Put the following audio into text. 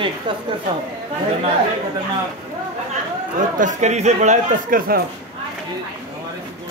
तस्कर साहब खतरनाक। वो तस्करी से बड़ा है तस्कर साहब।